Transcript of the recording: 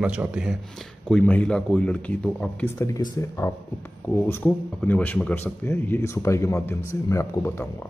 चाहते हैं कोई महिला, कोई लड़की, तो आप किस तरीके से आप उसको अपने वश में कर सकते हैं, ये इस उपाय के माध्यम से मैं आपको बताऊंगा।